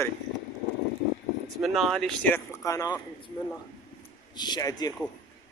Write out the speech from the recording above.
نتمنى الاشتراك في القناة، نتمنى الشعب ديالكم.